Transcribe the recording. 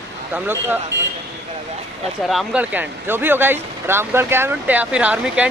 तो हम लोग का अच्छा रामगढ़ कैंट, जो भी होगा रामगढ़ कैंट या फिर आर्मी कैंट।